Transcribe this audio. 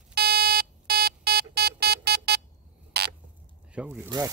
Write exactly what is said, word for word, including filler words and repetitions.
Shows it right.